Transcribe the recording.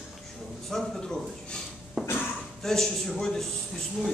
Що Олександр Петрович, те, що сьогодні існує.